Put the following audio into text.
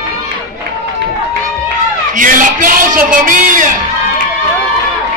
Y el aplauso, familia.